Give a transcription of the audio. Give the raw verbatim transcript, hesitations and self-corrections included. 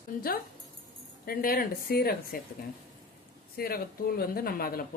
கொஞ்சம் ரெண்டே ரெண்டு சீரகம் சேர்த்துக்கங்க. சீரகத்தூள் வந்து நம்ம அதில்.